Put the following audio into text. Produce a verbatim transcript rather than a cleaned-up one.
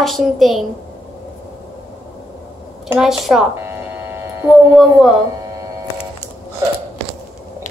Flashing thing. Can I shop? Whoa, whoa, whoa.